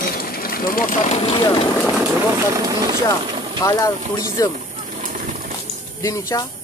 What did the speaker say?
Nomor 1 dunia, nomor 1 di Indonesia, halal tourism di Indonesia.